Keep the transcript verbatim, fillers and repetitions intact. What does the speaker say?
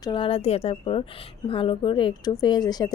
লাড়া দিয়ে তারপর ভালো করে একটু পেঁয়াজের সাথে।